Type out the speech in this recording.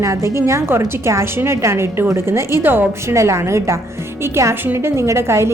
അതിനകത്തേക്ക് ഞാൻ കുറച്ച് കാഷ്യൂനട്ടാണ് ഇട്ട് കൊടുക്കുന്നത്. ഇത് ഓപ്ഷണലാണ് കേട്ടോ. ഈ കാഷ്യൂനട്ട് നിങ്ങളുടെ കയ്യിൽ